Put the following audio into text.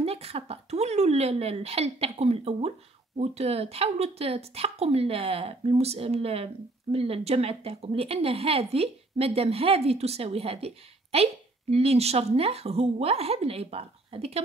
هناك خطأ. تولوا الحل تاعكم الأول وتحاولوا تتحققوا من الجمع تاعكم، لأن هذه مادام هذه تساوي هذه، أي اللي نشرناه هو هذه العبارة هذه.